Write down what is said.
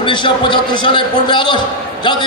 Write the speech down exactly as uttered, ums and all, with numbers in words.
উনিশশো পঁচাত্তর সালের পনেরোই আগস্ট জাতীয়।